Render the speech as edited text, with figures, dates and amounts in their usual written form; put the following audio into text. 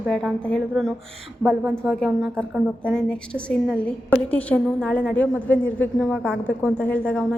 ಬೇಡ ಅಂತ ಹೇಳಿದ್ರು ಬಲವಂತವಾಗಿ ಅವನ್ನ ಕರ್ಕೊಂಡು ಹೋಗ್ತಾನೆ. ನೆಕ್ಸ್ಟ್ ಸೀನ್ನಲ್ಲಿ ಪೊಲಿಟಿಷಿಯನ್ನು ನಾಳೆ ನಡೆಯೋ ಮದುವೆ ನಿರ್ವಿಘ್ನವಾಗಿ ಆಗಬೇಕು ಅಂತ ಹೇಳಿದಾಗ ಅವನ.